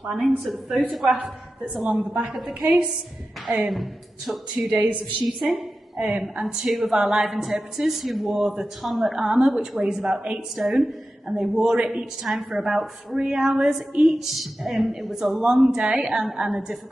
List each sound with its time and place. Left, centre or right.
0.0 s a woman's voice: centre
1.1 s a woman's voice: right
1.7 s a woman's voice: centre
4.6 s a woman's voice: right
5.2 s a woman's voice: centre
9.1 s a woman's voice: centre